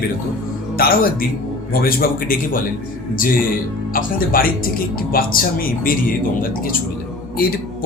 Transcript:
বেরোতো, তারাও একদিন ভবেশবাবুকে ডেকে বলেন যে আপনাদের বাড়ির থেকে একটি বাচ্চা মেয়ে বেরিয়ে গঙ্গার দিকে চলে যায়। এর